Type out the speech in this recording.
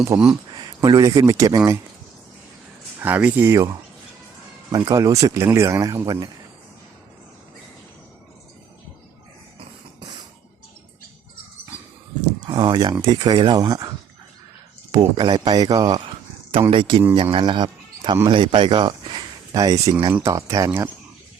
ผมไม่รู้จะขึ้นไปเก็บยังไง หาวิธีอยู่ มันก็รู้สึกเหลืองๆนะข้างบนเนี่ย อ๋ออย่างที่เคยเล่าฮะ ปลูกอะไรไปก็ต้องได้กินอย่างนั้นแหละครับทำอะไรไปก็ได้สิ่งนั้นตอบแทนครับ